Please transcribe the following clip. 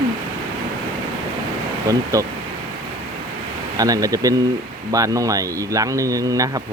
ฝนตก อันนั้นก็จะเป็นบ้านน้องใหม่อีกหลังหนึ่งนะครับผม